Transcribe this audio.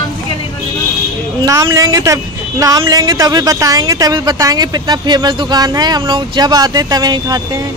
नाम लेंगे तभी बताएंगे, कितना फेमस दुकान है। हम लोग जब आते हैं तब यहीं खाते हैं।